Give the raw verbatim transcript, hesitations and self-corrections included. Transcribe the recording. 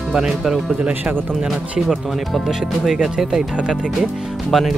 বানারীপাড়া উপজেলায় স্বাগতম জানাচ্ছি। বর্তমানে পদ্মা সেতু হয়ে গেছে, তাই ঢাকা থেকে বানারীপাড়া।